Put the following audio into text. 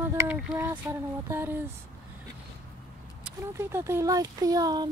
Other grass, I don't know what that is. I don't think that they like the